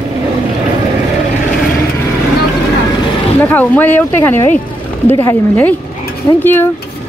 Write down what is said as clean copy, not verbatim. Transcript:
ल खाऊ, मैले एउटै खाने हो है, दुइटा खाएँ मैले है। Thank you.